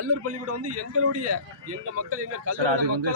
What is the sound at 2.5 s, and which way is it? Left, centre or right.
Speech, right.